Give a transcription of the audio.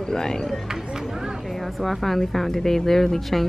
Like, okay, y'all, so I finally found it. They literally changed.